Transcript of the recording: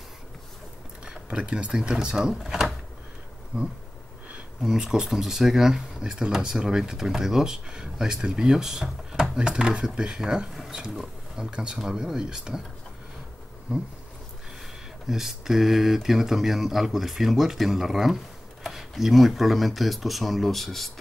Para quien esté interesado, ¿no? Unos customs de Sega, ahí está la CR2032, ahí está el BIOS, ahí está el FPGA, si lo alcanzan a ver, ahí está, ¿no? Tiene también algo de firmware, tiene la RAM, y muy probablemente estos son los